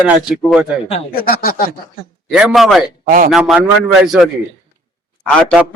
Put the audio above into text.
నాకు చిక్కుపోతాయి. ఏం బాబాయ్, నా మన్మని వయసు ఆ తప్పు.